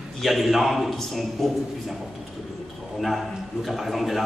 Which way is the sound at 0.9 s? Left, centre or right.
Centre.